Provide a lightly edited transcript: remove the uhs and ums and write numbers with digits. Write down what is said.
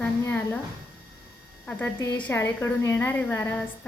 आलं. आता ती शाळेकडून येणार आहे 12 वाजता.